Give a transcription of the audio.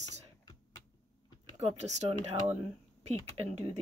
Go up to Stonetalon Peak and do